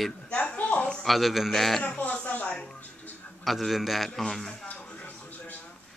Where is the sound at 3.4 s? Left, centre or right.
Centre.